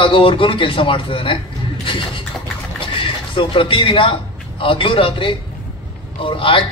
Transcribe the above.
ಆಗೋವರೆಗೂ ಕೆಲಸ ಮಾಡ್ತಿದ್ದಾನೆ. ಸೊ ಪ್ರತಿದಿನ ಹಗಲು ರಾತ್ರಿ ಅವ್ರು ಆಕ್ಟ್.